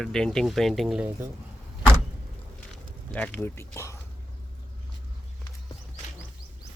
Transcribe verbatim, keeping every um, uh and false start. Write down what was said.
Denting painting లేదు. Black beauty.